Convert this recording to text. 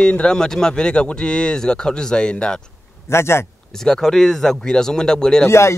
Ndalama timapereka kuti zikakhala kuti zayendatu. Zachani? Zikakhala kuti zagwira zomwe ndabwerera. Iya.